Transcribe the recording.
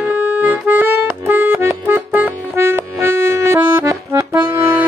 (no speech)